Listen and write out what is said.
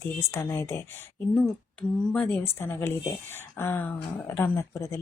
ದೇವಸ್ಥಾನ ಇದೆ. ಇನ್ನೂ ತುಂಬ ದೇವಸ್ಥಾನಗಳಿದೆ ರಾಮನಾಥ್ಪುರದಲ್ಲಿ.